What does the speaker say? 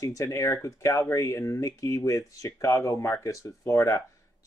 Washington, Eric with Calgary, and Nikki with Chicago, Marcus with Florida.